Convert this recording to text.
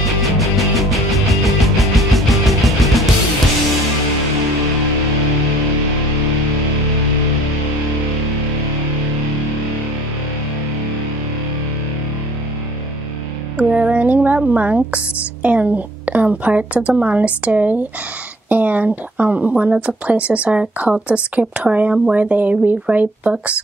We are learning about monks and parts of the monastery, and one of the places are called the scriptorium, where they rewrite books.